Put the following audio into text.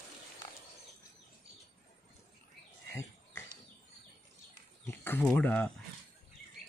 ಹೆಕ್ ನಿಕ್ಕು ಬೋಡ.